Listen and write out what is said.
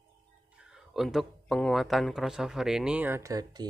Untuk penguatan crossover ini ada di